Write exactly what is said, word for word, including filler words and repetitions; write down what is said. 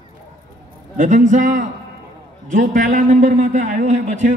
रतन शाह जो पहला नंबर माते आयो है बछेरो।